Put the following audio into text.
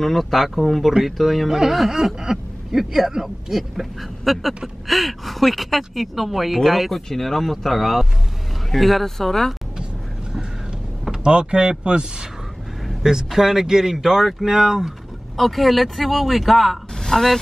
Unos tacos, un burrito, doña María. Yo ya no quiero. We can't eat no more, you guys. Puro cochinero hemos tragado. You got a soda? Okay, pues it's kind of getting dark now. Okay, let's see what we got. A ver.